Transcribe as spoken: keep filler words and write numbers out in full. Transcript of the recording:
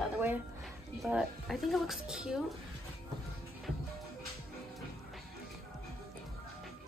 Other way, but I think it looks cute.